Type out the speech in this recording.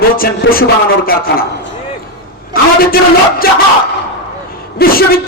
বলছেন পশু বানানোর কারখানা। আমাদের জন্য লজ্জা হয়। বিশ্ববিদ্যালয়।